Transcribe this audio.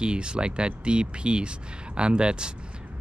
Peace, like that deep peace, that's